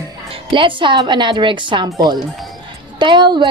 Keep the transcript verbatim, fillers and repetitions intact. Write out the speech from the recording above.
Let's have another example. Tell